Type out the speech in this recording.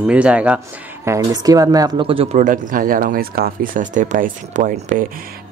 मिल जाएगा। एंड इसके बाद मैं आप लोग को जो प्रोडक्ट दिखाने जा रहा हूँ इस काफ़ी सस्ते प्राइसिंग पॉइंट पे।